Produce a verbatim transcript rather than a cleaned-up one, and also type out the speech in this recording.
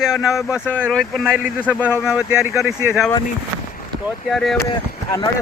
અને હવે બસ હવે રોહિત પણ નાહી લીધું છે. બસ અમે હવે તૈયારી કરી છીએ જવાની. તો અત્યારે હવે આ નડે.